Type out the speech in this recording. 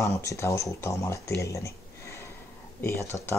Saanut sitä osuutta omalle tililleni. Ja.